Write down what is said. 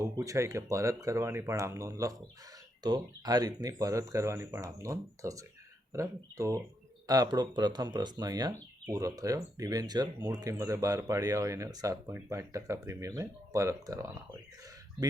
પૂછાય કે પરત કરવાની પણ આમનોંધ લખો, તો આ રીતની પરત કરવાની પણ આમનોંધ થશે, બરાબર? તો આ આપણો પ્રથમ પ્રશ્ન અહીંયા પૂરો થયો. ડિબેન્ચર મૂળ કિંમતે બહાર પાડ્યા હોય એને 7.5% પ્રીમિયમે પરત કરવાના હોય.